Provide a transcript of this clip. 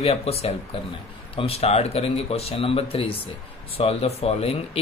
भी आपको सेल्फ करना है। तो हम स्टार्ट करेंगे क्वेश्चन नंबर 3 से। Solve the following.